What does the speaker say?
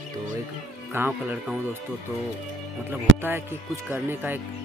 तो एक गांव का लड़का हूँ दोस्तों, तो मतलब होता है कि कुछ करने का एक।